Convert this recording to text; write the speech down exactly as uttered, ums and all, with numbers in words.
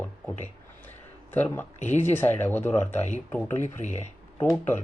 कुठे. तर मग ही जी साईड आहे वधूवार्ता, ही टोटली फ्री आहे, टोटल.